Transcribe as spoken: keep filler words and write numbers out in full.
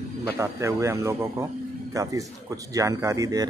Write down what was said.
बताते हुए हम लोगों को काफ़ी कुछ जानकारी दे।